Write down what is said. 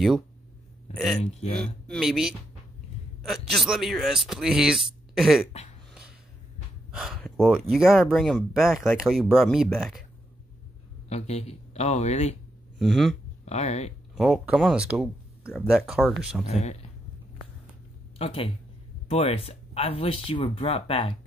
You? I think, yeah. Maybe. Just let me rest, please. Well, you gotta bring him back like how you brought me back. Okay. Oh, really? Mm-hmm. Alright. Well, come on, let's go grab that card or something. Alright. Okay. Boris, I wish you were brought back.